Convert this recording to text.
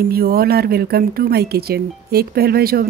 You all are welcome to my kitchen. एक पहल by.